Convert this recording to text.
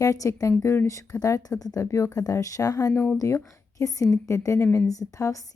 Gerçekten görünüşü kadar tadı da bir o kadar şahane oluyor. Kesinlikle denemenizi tavsiye.